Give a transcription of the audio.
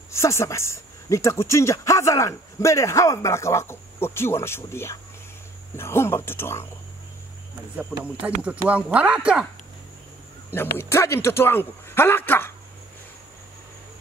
Sasa basi, nitakuchinja hadharani mbele ya hawa vibaraka wako wakiwa wanashuhudia. Naomba mtoto wangu. Malizia hapo, namhitaji mtoto wangu haraka. Namhitaji mtoto wangu haraka.